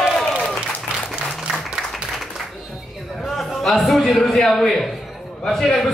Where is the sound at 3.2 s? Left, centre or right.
Centre.